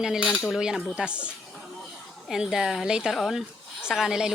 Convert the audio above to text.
Na nila ng tuluyan ang butas. And later on, saka nila.